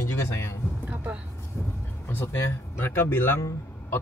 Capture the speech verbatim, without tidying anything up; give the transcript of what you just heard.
Juga, sayang. Apa? Maksudnya mereka bilang.